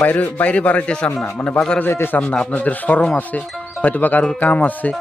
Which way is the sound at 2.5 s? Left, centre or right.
Left.